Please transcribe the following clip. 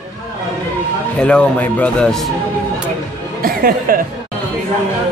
Hello, my brothers.